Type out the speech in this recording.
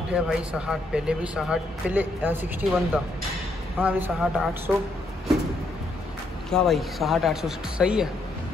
है भाई 60, पहले भी 60, पहले 61 था। हाँ अभी 60 800। क्या भाई 60 800 सही है।